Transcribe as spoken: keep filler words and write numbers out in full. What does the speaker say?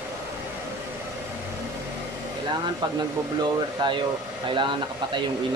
Kailangan pag nagbo-blower tayo, kailangan nakapatay yung ilaw.